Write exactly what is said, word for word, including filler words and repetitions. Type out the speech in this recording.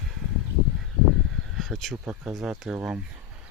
Хочу показати вам.